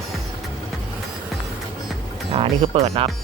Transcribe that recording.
นี่คือเปิดนะครับ